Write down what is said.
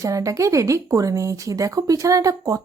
বিছানাটাকে ready করে নিয়েছি। দেখো বিছানাটা কত